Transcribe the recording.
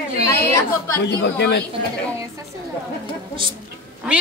Oye, ¿por qué me...?